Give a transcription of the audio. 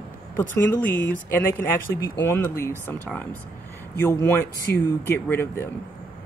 Between the leaves, and they can actually be on the leaves sometimes. You'll want to get rid of them.